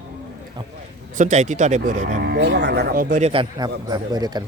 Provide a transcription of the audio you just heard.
เอาสนใจติดต่อได้เบอร์ใดนะครับ เบอร์ว่ากันนะครับ เออเบอร์เดียวกันนะครับเบอร์เดียวกัน